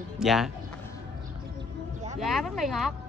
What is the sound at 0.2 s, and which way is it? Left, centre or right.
Speech, centre.